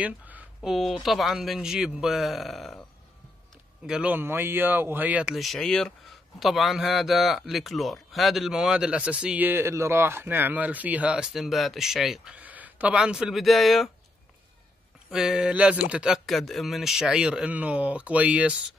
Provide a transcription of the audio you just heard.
وطبعا بنجيب جالون مية وهيات للشعير، وطبعا هذا الكلور. هذه المواد الأساسية اللي راح نعمل فيها استنبات الشعير. طبعا في البداية لازم تتأكد من الشعير انه كويس.